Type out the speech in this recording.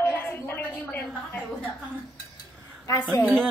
Kaya siguro naging maganda ka kaya wala kang Kasi, Ano yan?